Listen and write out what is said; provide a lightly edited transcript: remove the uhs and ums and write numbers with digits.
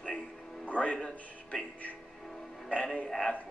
The greatest speech any athlete.